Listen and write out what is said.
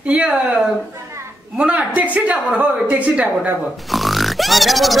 ଇଏ, ମୋର୍ ନାଁ taxi driver ହୋ, taxi driver, driver. ହଁ, ଡ୍ରାଇଭର।